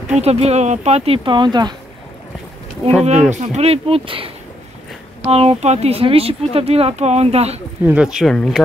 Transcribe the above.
Puta bila u Opatiji, pa onda u Logranu sam prvi put, ali u Opatiji sam više puta bila, pa onda... Da čujem.